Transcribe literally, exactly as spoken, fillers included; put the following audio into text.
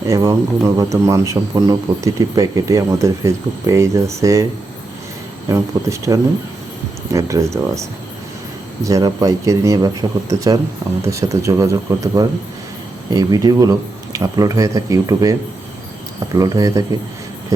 এবং গুণগত মানসম্পন্ন প্রতিটি প্যাকেটে আমাদের ফেসবুক পেজ আছে এবং প্রতিষ্ঠানের অ্যাড্রেস দেওয়া আছে। যারা পাইকারি নিয়ে ব্যবসা করতে চান, আমাদের সাথে যোগাযোগ করতে পারেন। এই ভিডিওগুলো আপলোড হয়ে থাকে ইউটিউবে, আপলোড হয়ে থাকে।